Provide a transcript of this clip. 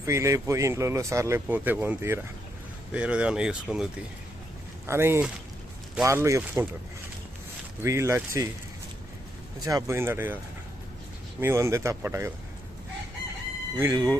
Feel అయిపోయి ఇంట్లో సర్లే పోతే పోని తీరా, వేరేదేమన్నా చేసుకుందు అని వాళ్ళు చెప్పుకుంటారు. వీళ్ళు వచ్చి జాబ్ పోయిందట కదా, మీ వందే తప్పట కదా, వీళ్ళు.